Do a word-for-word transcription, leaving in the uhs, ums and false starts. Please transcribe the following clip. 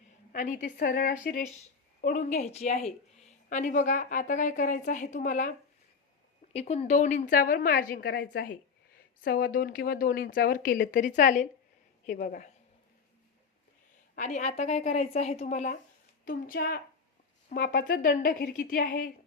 आणि ते सरळ अशी रेष ओढून घ्यायची आहे. आणि बघा आता काय करायचं आहे तुम्हाला, एकूण दोन इंचावर मार्जिन करायचं आहे. सव्वा दोन किंवा दोन इंचावर केलं तरी चालेल. हे बघा, आणि आता काय करायचं आहे तुम्हाला, तुमच्या मापाचं दंडघेर किती आहे.